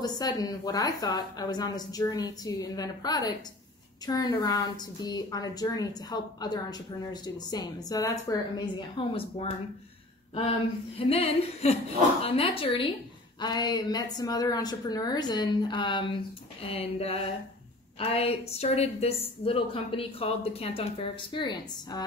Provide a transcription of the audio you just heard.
Of a sudden, what I thought I was on this journey to invent a product turned around to be on a journey to help other entrepreneurs do the same. And so that's where Amazing at Home was born. And then on that journey, I met some other entrepreneurs and I started this little company called the Canton Fair Experience.